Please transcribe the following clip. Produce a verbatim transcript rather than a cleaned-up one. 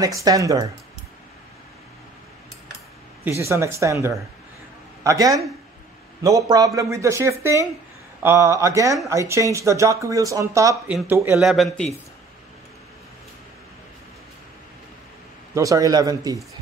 Extender. This is an extender. Again, no problem with the shifting. Uh, again, I changed the jockey wheels on top into eleven teeth. Those are eleven teeth.